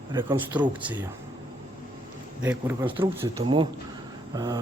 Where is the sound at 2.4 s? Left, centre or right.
Centre.